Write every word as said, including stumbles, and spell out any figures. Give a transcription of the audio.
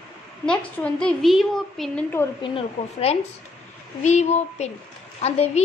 Next வந்து Vivo பின்னுன்ட்டு ஒரு பின் இருக்கும் ஃப்ரெண்ட்ஸ். விவோ பின், அந்த வி.